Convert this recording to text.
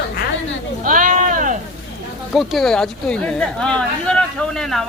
아, 꽃게가 아직도 있네. 이거는 겨우내 나와.